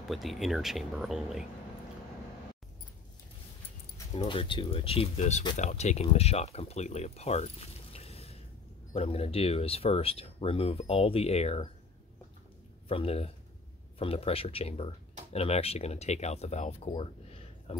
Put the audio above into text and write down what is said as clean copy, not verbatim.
With the inner chamber only. In order to achieve this without taking the shock completely apart, what I'm going to do is first remove all the air from the pressure chamber, and I'm actually going to take out the valve core. I'm